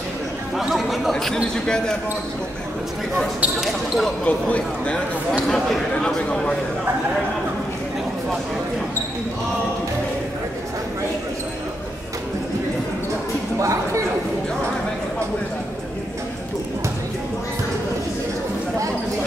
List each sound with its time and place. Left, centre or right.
0.6 s speech: centre
1.1 s speech: centre
3.6 s speech: centre
4.2 s speech: centre
13.6 s speech: right